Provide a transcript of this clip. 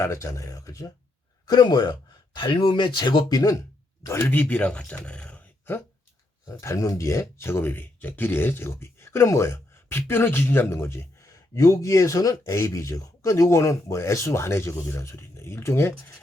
알았잖아요. 그죠? 그럼 뭐예요? 닮음의 제곱비는 넓이비랑 같잖아요. 어? 닮은 비의 제곱의 비, 길이의 제곱비. 그럼 뭐예요? 빗변을 기준 잡는 거지. 여기에서는 AB 제곱. 그러니까 요거는 뭐 S1의 제곱이라는 소리네. 일종의.